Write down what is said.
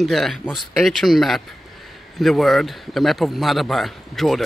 The most ancient map in the world, the map of Madaba, Jordan.